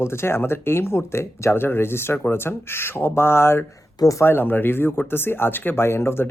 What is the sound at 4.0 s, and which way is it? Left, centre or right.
Speech, left.